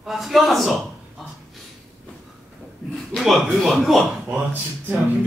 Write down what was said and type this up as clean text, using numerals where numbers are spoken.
껴놨어. 응원, 응원. 응원. 와, 진짜.